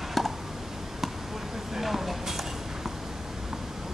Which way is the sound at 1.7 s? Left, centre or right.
Centre.